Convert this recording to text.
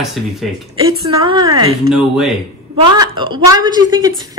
Has to be fake. It's not. There's no way. Why would you think it's fake?